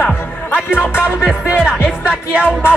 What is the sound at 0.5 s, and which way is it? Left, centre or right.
Music, left.